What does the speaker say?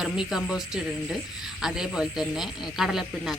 Vermi compost ഇടുന്നുണ്ട്. അതേപോലെ തന്നെ കടലപ്പിണ്ണാക്ക്.